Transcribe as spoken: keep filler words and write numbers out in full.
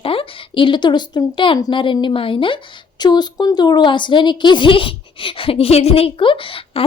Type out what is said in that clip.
ఇల్లు తుడుస్తుంటే అంటున్నారండి మా ఆయన, చూసుకుని తుడు, అసలే నీకు ఇది ఇది నీకు.